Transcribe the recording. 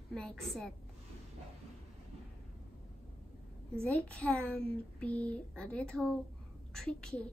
Meg said. They can be a little tricky.